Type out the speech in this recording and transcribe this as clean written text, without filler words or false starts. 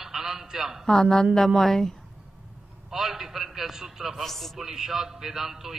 Анандамай.